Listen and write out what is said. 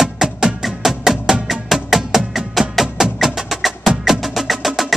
(no speech)